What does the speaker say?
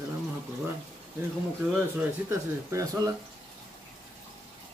Vamos a probar. Miren cómo quedó de suavecita, se despega sola.